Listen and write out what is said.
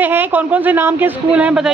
हैं, कौन कौन से नाम के स्कूल हैं बताइए।